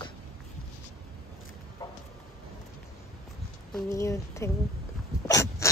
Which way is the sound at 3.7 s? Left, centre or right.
Centre.